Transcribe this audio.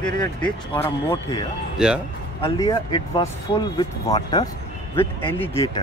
There is a ditch or a moat here. Yeah. Earlier it was full with water, with alligator.